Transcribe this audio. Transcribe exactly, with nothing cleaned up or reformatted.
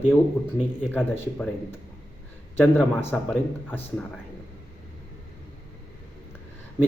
देव उठणी एकादशीपर्यंत, चंद्रमासापर्यंत असणार आहे.